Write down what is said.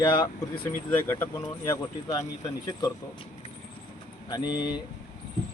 या कृती समितीचा एक घटक म्हणून या गोष्टीचा आम्ही इथं निषेध करतो आणि.